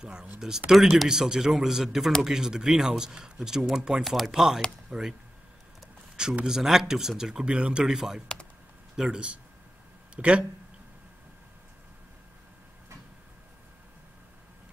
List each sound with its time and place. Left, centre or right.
0.0 s speech: centre
6.4 s speech: centre
7.4 s speech: right
7.8 s speech: centre
10.1 s speech: right